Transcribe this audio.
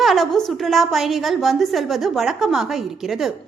அளவு சுற்றுலா பயணிகள் வந்து செல்வது வழக்கமாக இருக்கிறது.